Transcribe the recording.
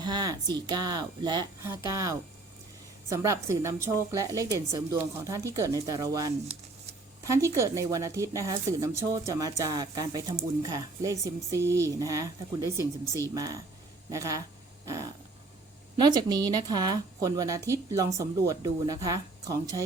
5 49 และ 59 สำหรับสื่อนำโชคและเลขเด่นเสริมดวงของท่านที่เกิดในแต่ละวัน ท่านที่เกิดในวันอาทิตย์นะคะ สื่อนำโชคจะมาจากการไปทำบุญค่ะ เลขเซียมซีนะคะถ้าคุณได้เสี่ยงเซียมซีมานะคะ นอกจากนี้นะคะ คนวันอาทิตย์ลองสำรวจดูนะคะ ของใช้